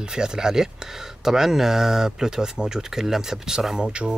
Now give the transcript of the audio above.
الفئات العالية. طبعا بلوتوث موجود كله، مثبت سرعة موجود.